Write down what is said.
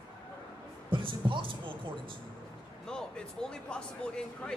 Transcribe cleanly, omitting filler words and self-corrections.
But it's impossible according to the world. No, it's only possible in Christ.